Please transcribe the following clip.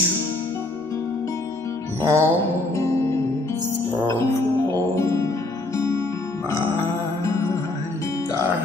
Most of all, my darling.